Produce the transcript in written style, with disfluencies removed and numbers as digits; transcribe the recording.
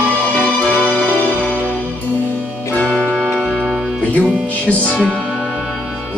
Бьют часы.